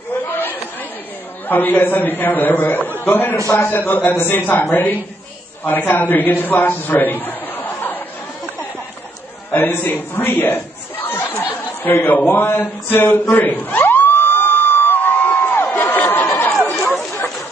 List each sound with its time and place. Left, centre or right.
0.3 s chatter: left
1.5 s a man's voice: left
9.5 s chatter: left
16.8 s a sound: left